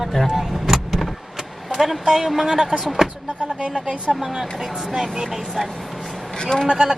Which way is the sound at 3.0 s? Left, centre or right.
Right.